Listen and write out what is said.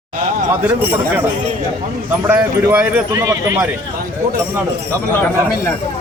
മധുരം കൊടുക്കുകയാണ്. നമ്മുടെ ഗുരുവായൂരിൽ എത്തുന്ന ഭക്തന്മാരെ, തമിഴ്നാട്.